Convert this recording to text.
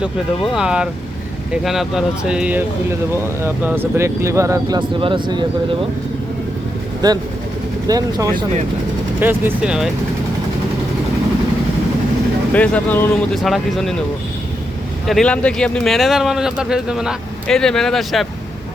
খুলে দেবো। আর এখানে আপনার হচ্ছে ইয়ে খুলে দেবো, আপনার হচ্ছে ব্রেক লিভার আর ক্লাচ লিভার আছে, ইয়ে করে দেবো। দেন দেন, সমস্যা নেই। ফেস নিচ্ছি না ভাই, ফেস আপনার অনুমতি ছাড়া কি জন্য নেবো? নিলাম তো কি, আপনি ম্যানেজার মানুষ, আপনার ফেস নেবে না? এই যে ম্যানেজার সাহেব।